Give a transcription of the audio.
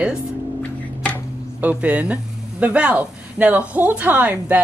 Is open the valve. Now the whole time that